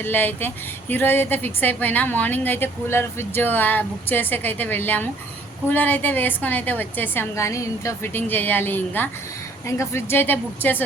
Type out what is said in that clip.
అయితే ఈరోజు అయితే ఫిక్స్ అయిపోయినా. మార్నింగ్ అయితే cooler fridge book చేసేకైతే వెళ్ళాము. కూలర్ అయితే వేసుకొని అయితే వచ్చేసాము. కానీ ఇంట్లో ఫిట్టింగ్ చేయాలి. ఇంకా ఫ్రిడ్జ్ అయితే బుక్ చేసి.